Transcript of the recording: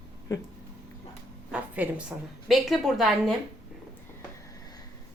Hı. Aferin sana. Bekle burada annem.